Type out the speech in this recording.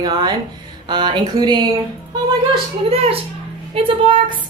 On, including, oh my gosh, look at that! It's a box!